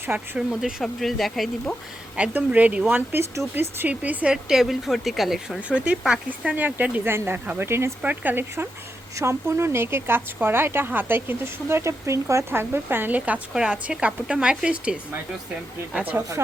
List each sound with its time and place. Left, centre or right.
0.1 s speech: right
0.5 s speech: centre
2.1 s speech: centre
5.5 s speech: centre
7.7 s speech: right
8.0 s speech: centre
9.1 s speech: right; by 14.9 s centre
16.1 s speech: right